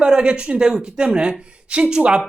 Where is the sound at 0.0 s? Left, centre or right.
Centre.